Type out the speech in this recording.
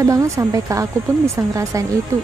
Banget sampai ke aku pun bisa ngerasain itu.